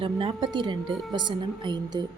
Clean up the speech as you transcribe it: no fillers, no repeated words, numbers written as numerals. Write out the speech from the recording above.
42 வசனம் 5.